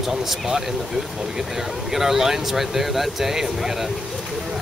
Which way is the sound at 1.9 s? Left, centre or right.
Centre.